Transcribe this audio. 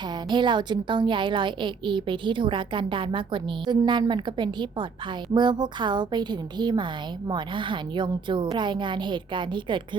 นให้เราจึงต้องย้ายร้อยเอกอีไปที่ธุรกันดารมากกว่านี้ ซึ่งนั่นมันก็เป็นที่ปลอดภัย เมื่อพวกเขาไปถึงที่หมาย หมอทหารยงจู รายงานเหตุการณ์ที่เกิดขึ้น